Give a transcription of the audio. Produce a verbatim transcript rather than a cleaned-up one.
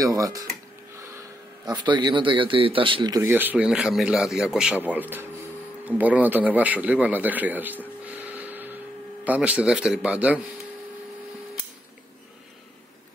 Βατ. Αυτό γίνεται γιατί η τάση λειτουργίας του είναι χαμηλά, διακόσια βολτ. Μπορώ να το ανεβάσω λίγο, αλλά δεν χρειάζεται. Πάμε στη δεύτερη μπάντα.